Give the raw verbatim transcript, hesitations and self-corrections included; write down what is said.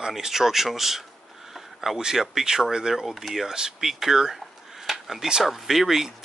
And instructions. Uh, we see a picture right there of the uh, speaker, and these are very